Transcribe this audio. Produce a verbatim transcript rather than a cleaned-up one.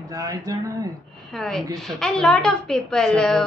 जाय जाणां. हय, and lot of people.